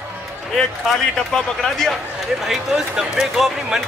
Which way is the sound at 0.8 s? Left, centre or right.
Centre.